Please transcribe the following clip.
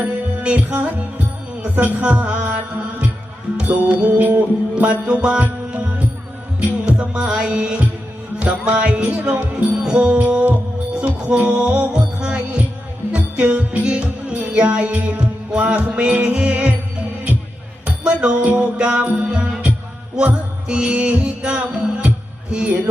นิทัศสถาน สู่ปัจจุบัน สมัย สมัยลงโพ สุโขทัยนั้นจึงยิ่งใหญ่กว่าเขมร มโนกรรม วจีกรรม ที่